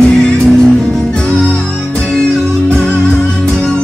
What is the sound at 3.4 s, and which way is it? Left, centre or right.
Music, centre.